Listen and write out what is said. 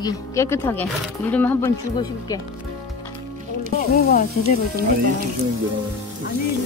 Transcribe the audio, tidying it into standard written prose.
깨끗하게 물 좀 한번 주고 싶게. 주워봐, 제대로 좀 해봐. 아니, 주시는 게.